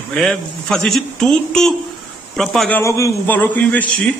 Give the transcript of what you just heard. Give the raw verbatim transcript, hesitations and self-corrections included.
É fazer de tudo pra pagar logo o valor que eu investi.